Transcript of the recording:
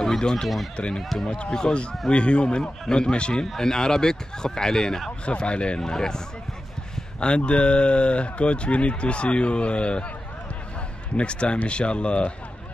We don't want training too much because we human, not machine. In Arabic, خف علينا. خف علينا. Yes. And coach, we need to see you next time, إن شاء الله.